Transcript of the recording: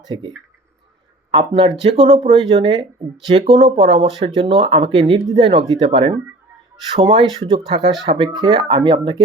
থেকে। আপনার যে কোনো প্রয়োজনে, যে কোনো পরামর্শের জন্য আমাকে নির্দ্বিধায় নক দিতে পারেন। সময় সুযোগ থাকার সাপেক্ষে আমি আপনাকে।